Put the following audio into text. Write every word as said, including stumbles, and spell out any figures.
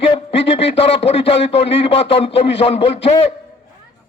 BJP দ্বারা পরিচালিত নির্বাচন কমিশন বলছে।